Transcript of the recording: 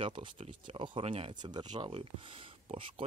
Століття. Охороняється державою. Пошкодження.